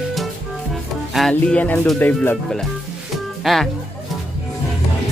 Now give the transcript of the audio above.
Lian and Duday Vlog pala. Ah.